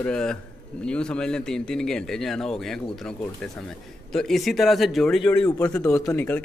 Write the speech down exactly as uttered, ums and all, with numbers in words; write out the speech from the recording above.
और यूँ समझ लें तीन तीन घंटे जो है ना हो गए हैं कबूतरों को उड़ते समय। तो इसी तरह से जोड़ी जोड़ी ऊपर से दोस्तों निकल।